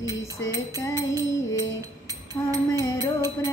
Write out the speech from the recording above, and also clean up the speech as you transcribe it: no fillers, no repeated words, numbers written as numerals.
से कहिए हमरो।